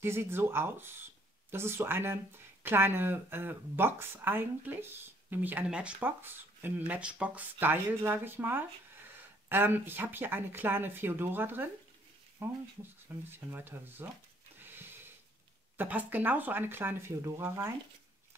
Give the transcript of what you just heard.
Die sieht so aus. Das ist so eine kleine Box eigentlich, nämlich eine Matchbox, im Matchbox-Style, sage ich mal. Ich habe hier eine kleine Feodora drin. Oh, ich muss das ein bisschen weiter so. Da passt genauso eine kleine Feodora rein.